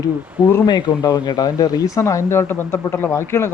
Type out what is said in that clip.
കുളിർമയൊക്കെ ഉണ്ടാവും കേട്ടോ. അതിന്റെ റീസൺ അതിന്റെ ആയിട്ട് ബന്ധപ്പെട്ടുള്ള ബാക്കിയുള്ള.